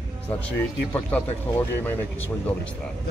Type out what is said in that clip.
Znači, ipak ta tehnologija ima i nekih svojih dobrih strana.